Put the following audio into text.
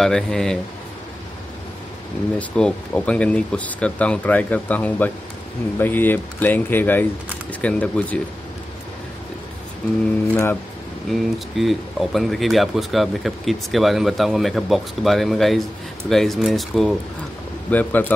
रहे हैं। मैं इसको ओपन करने की कोशिश करता हूँ, ट्राई करता हूँ। बाकी ये ब्लैंक है गाइस, इसके अंदर कुछ मैं आप इसकी ओपन करके भी आपको उसका मेकअप किट्स के बारे में बताऊंगा, मेकअप बॉक्स के बारे में गाइस। तो गाइस मैं इसको वेब करता हूँ।